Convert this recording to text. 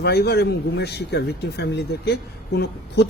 Survivor এবং গুমের শিকার ভিকটিম ফ্যামিলিদেরকে কোনো ক্ষতি।